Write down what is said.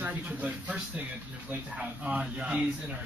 Future, but first thing I'd like to have these in our.